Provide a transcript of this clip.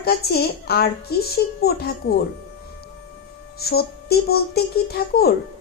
কাছে আর কি শিখব ঠাকুর? সত্যি বলতে কি ঠাকুর,